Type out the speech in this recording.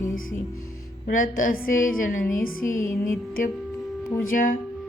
व्रत असे जननीसी नित्यपूजा.